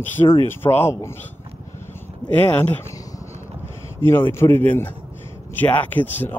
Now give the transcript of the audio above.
Serious problems. And, you know, they put it in jackets and